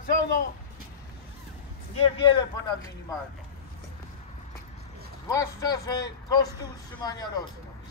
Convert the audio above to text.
Płacono niewiele ponad minimalną. Zwłaszcza że koszty utrzymania rosną.